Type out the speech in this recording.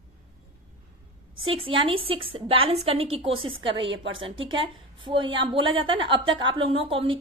6 यानी 6 बैलेंस करने की कोशिश कर रही है पर्सन, ठीक है। यहाँ बोला जाता है ना, अब तक आप लोग नो।